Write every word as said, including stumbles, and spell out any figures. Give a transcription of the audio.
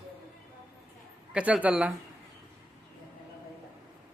कशाला चालला?